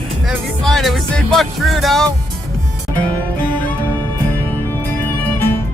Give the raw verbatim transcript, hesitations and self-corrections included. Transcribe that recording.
Every Friday we say fuck Trudeau.